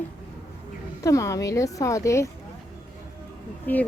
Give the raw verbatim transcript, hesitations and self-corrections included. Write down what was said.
Tamamıyla sade.